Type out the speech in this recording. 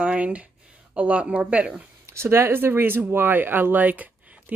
A lot more better. So that is the reason why I like the